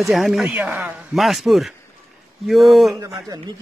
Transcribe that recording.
चाहिँ हामी मासपुर यो।